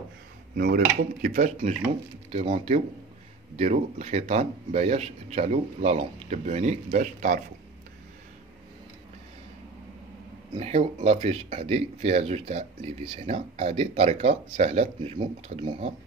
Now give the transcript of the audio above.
نوريكم كيفاش تنجمو تمونتيو ديروا الخيطان باش تشعلوا la lampe. تبعوني باش تعرفوا. نحيو la fiche هادي فيها زوج تاع les vis هنا. هادي طريقه سهلة تنجمو تخدموها.